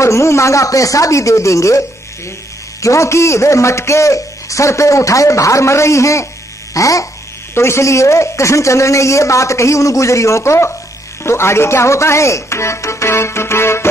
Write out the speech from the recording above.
और मुंह मांगा पैसा भी दे देंगे, क्योंकि वे मटके सर पे उठाए बाहर मर रही हैं? तो इसलिए कृष्णचंद्र ने ये बात कही उन गुजरियों को। तो आगे क्या होता है?